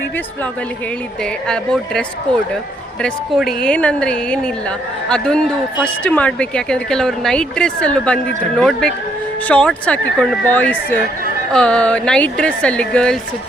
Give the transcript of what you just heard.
Previous ವ್ಲಾಗಲ್ಲಿ ಹೇಳಿದ್ದೆ about dress code. Dress code ಏನಂದರೆ ಏನಿಲ್ಲ, ಅದೊಂದು ಫಸ್ಟ್ ಮಾಡಬೇಕು. ಯಾಕೆಂದರೆ ಕೆಲವರು ನೈಟ್ ಡ್ರೆಸ್ಸಲ್ಲೂ ಬಂದಿದ್ದರು ನೋಡ್ಬೇಕು, ಶಾರ್ಟ್ಸ್ ಹಾಕಿಕೊಂಡು ಬಾಯ್ಸ್, ನೈಟ್ ಡ್ರೆಸ್ಸಲ್ಲಿ ಗರ್ಲ್ಸ್.